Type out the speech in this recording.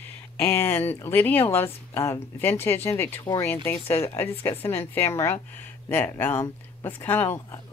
And Lydia loves vintage and Victorian things, so I just got some ephemera that was kind of